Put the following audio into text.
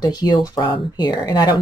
to heal from here. And I don't